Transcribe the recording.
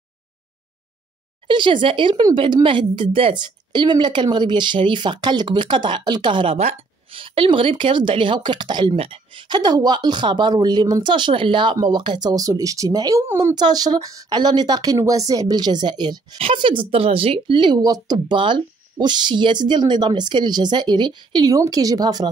الجزائر من بعد ما هددات المملكة المغربية الشريفة قال لك بقطع الكهرباء، المغرب كيرد عليها وكيقطع الماء. هذا هو الخبر واللي منتشر على مواقع التواصل الاجتماعي ومنتشر على نطاق واسع بالجزائر. حفيظ الدراجي اللي هو الطبال والشيات ديال النظام العسكري الجزائري اليوم كيجيبها في.